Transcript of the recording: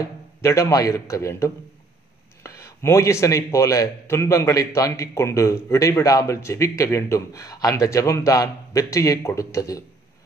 திடமாயிருக்க வேண்டும். மோயிசனைப் போல துன்பங்களை தாங்கிக் கொண்டு இடைவிடாமல் ஜெபிக்க வேண்டும். அந்த ஜெபம்தான் வெற்றியை கொடுத்தது.